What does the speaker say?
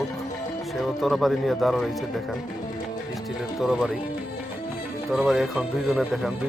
সেও তরবারি নিয়ে দাঁড়া রয়েছে, দেখেন স্টিলের তরবারি। এই তরবারি এখন দুইজনে দেখেন, দুই।